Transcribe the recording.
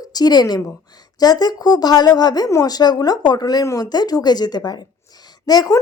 চিড়ে নেব, যাতে খুব ভালোভাবে মশলাগুলো পটলের মধ্যে ঢুকে যেতে পারে। দেখুন।